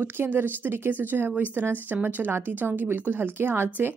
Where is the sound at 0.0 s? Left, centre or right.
Right.